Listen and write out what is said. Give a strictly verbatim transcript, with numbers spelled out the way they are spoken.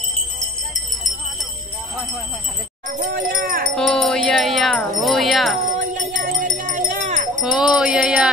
ꯍꯣ ꯌꯥ ꯌꯥ ꯍꯣ ꯌꯥ ꯍꯣ ꯌꯥ ꯌꯥ.